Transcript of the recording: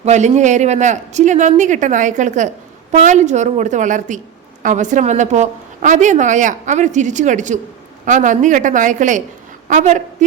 വലിഞ്ഞു കയറി വന്ന ചില നന്ദി കെട്ട നായ്ക്കൾക്ക് പാലും ചോറും കൊടുത്ത് വളർത്തി. അവസരം വന്നപ്പോൾ അതേ നായ അവരെ തിരിച്ചു കടിച്ചു. ആ നന്ദി കെട്ട നായ്ക്കളെ അവർ.